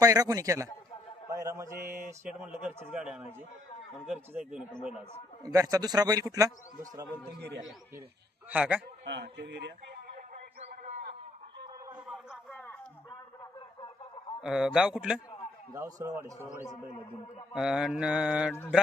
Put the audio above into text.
पायरा कोणी केला? पायरा म्हणजे शेट म्हणलं घरचीच गाडी आणायची, पण घरचीच आहे दोन्ही पण बैल आज. घरचा दुसरा बैल कुठला? दुसरा बैल तो हिर्या. हा का? हा, तो हिर्या. गाव कुठलं? गाव सुळवाडी, सुळवाडीचं बैल आहे दोन्ही पण. अन.